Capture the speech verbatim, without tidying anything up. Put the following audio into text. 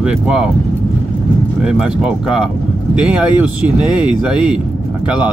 Ver qual. Ver mais qual carro. Tem aí os chinês aí, aquela.